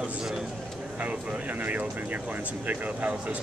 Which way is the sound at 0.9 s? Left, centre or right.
Right.